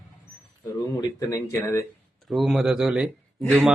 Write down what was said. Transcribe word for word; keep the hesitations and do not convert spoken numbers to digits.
Room ಉಡಿತ್ತ ನೆಂಚೆನದೆ. ರೂಮದ ತೋಲೆ ಇದು.